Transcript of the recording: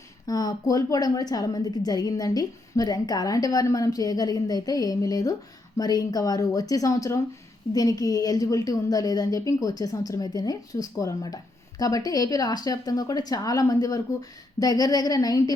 కోల్పోవడం కూడా చాలామందికి జరిగిందండి. మరి ఇంకా అలాంటి వారిని మనం చేయగలిగింది అయితే ఏమీ లేదు. మరి ఇంకా వారు వచ్చే సంవత్సరం దీనికి ఎలిజిబిలిటీ ఉందా లేదా అని చెప్పి ఇంక వచ్చే సంవత్సరం అయితేనే చూసుకోవాలన్నమాట. కాబట్టి ఏపీ రాష్ట్ర వ్యాప్తంగా కూడా చాలా మంది వరకు దగ్గర దగ్గర 90.